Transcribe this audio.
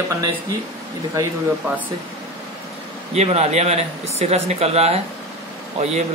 अपन ने इसकी ये दिखाई थोड़ी और पास से, ये बना लिया मैंने, इससे रस निकल रहा है और ये।